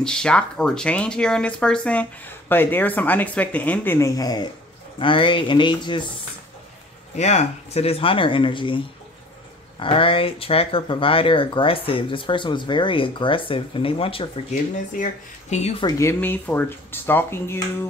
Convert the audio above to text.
Shock or change here in this person, but there's some unexpected ending they had. All right, and they just, yeah, to this hunter energy. All right, tracker, provider, aggressive. This person was very aggressive, and they want your forgiveness here. Can you forgive me for stalking you?